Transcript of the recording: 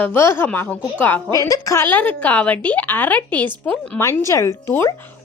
வேகமாகும், cook ஆகும். இந்த கலருக்காக வேண்டி அரை டீஸ்பூன் மஞ்சள் தூள்,